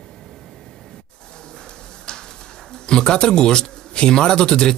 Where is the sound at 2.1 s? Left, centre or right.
Left.